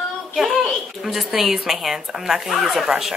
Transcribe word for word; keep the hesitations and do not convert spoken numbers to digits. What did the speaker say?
Yeah. I'm just gonna use my hands. I'm not gonna use a brush or